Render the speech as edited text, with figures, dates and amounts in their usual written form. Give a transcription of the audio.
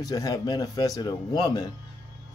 To have manifested a woman.